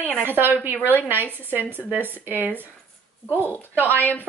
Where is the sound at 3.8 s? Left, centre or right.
Left.